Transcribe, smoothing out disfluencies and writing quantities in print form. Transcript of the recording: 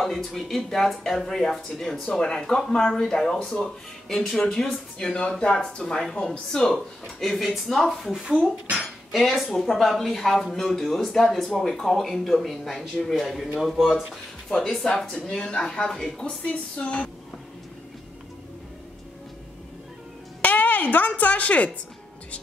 It. We eat that every afternoon. So when I got married, I also introduced, you know, that to my home. So if it's not fufu, yes, we'll probably have noodles. That is what we call indomie in Nigeria, you know. But for this afternoon, I have egusi soup. Hey, don't touch it.